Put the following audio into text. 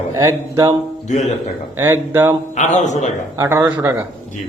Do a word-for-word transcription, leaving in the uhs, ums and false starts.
একদম। দুই হাজার টাকা। একদম। আঠারোশো টাকা। আঠারোশো টাকা। জি।